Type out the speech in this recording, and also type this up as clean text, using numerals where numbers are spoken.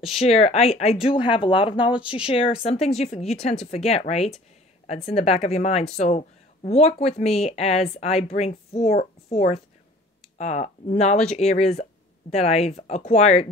Share. I do have a lot of knowledge to share. Some things you tend to forget, right? It's in the back of your mind. So walk with me as I bring forth knowledge areas that I've acquired.